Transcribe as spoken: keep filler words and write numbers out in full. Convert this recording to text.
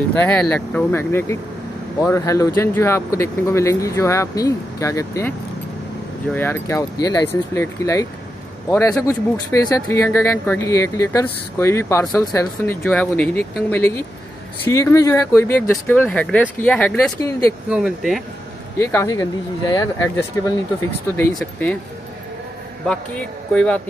मिलता है इलेक्ट्रोमैग्नेटिक और हेलोजन जो है आपको देखने को मिलेंगी, जो है अपनी क्या कहते हैं जो यार क्या होती है लाइसेंस प्लेट की लाइट। और ऐसा कुछ बूट स्पेस है three hundred and twenty eight litres. कोई भी पार्सल सेल्फ जो है वो नहीं देखने को मिलेगी। सीट में जो है कोई भी एडजस्टेबल हेडरेस्ट किया, हेडरेस्ट की नहीं देखने को मिलते हैं। ये काफ़ी गंदी चीज़ है यार, एडजस्टेबल नहीं तो फिक्स तो दे ही सकते हैं, बाकी कोई बात नहीं।